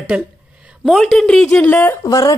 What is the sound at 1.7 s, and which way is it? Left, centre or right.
Speech, left.